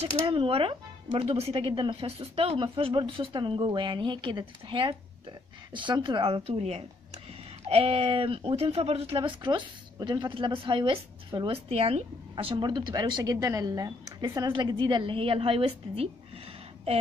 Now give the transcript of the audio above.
شكلها من ورا برضو بسيطة جدا، ما فيهاش سوسته وما فيهاش برضو سوسته من جوه، يعني هي كده تفتحيها الشنطة على طول يعني. وتنفع برضو تلبس cross، وتنفع تتلبس high waist في الوسط يعني، عشان برضو بتبقى روشه جدا، لسه نازله جديدة اللي هي ال high waist دي.